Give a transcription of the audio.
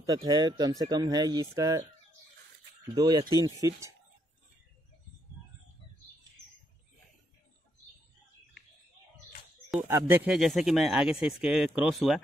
तक है, कम से कम है इसका 2 या 3 फीट। तो आप देखें जैसे कि मैं आगे से इसके क्रॉस हुआ।